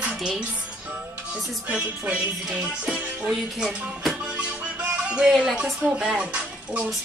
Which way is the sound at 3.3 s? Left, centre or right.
Centre.